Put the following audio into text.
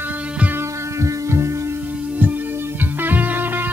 (no speech)